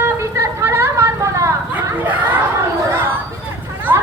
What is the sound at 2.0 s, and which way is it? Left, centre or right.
Chatter, right.